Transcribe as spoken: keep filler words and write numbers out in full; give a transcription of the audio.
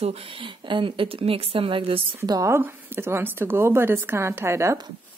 So, and it makes them like this dog. It wants to go, but it's kinda tied up.